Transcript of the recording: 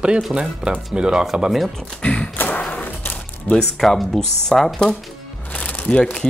Preto, né, para melhorar o acabamento. Dois cabos SATA. E aqui